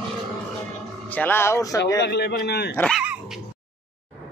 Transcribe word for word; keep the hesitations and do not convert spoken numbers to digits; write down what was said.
चला और सब। लेबक नहीं।